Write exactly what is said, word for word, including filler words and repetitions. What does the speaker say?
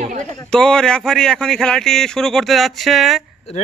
তো রেফারি এখনই খেলাটি শুরু করতে যাচ্ছে।